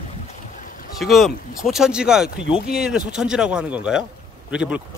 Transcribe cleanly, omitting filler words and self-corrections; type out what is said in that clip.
지금 소천지가 여기를 소천지라고 하는 건가요? 이렇게 물.